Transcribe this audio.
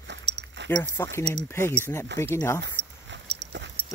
You're a fucking MP, isn't that big enough?